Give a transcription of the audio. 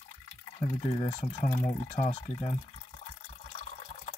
Let me do this. I'm trying to multitask again.